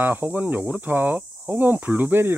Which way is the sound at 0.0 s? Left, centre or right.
Right.